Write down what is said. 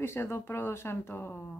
Εδώ πρόδωσαν το